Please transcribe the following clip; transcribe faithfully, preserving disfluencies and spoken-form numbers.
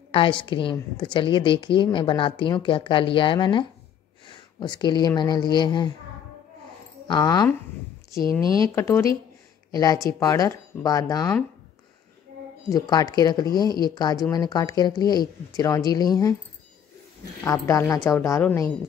Ice cream. तो चलिए देखिए मैं बनाती हूँ क्या क्या लिया है मैंने। उसके लिए मैंने लिए हैं आम, चीनी एक कटोरी, इलायची पाउडर, बादाम जो काट के रख लिए, ये काजू मैंने काट के रख लिए, एक चिरौंजी ली है, आप डालना चाहो डालो, नहीं।